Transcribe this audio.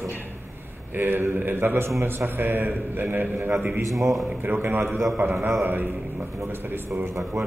El darles un mensaje de negativismo creo que no ayuda para nada y imagino que estaréis todos de acuerdo.